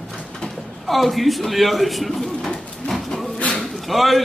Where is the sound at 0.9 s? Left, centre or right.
Centre.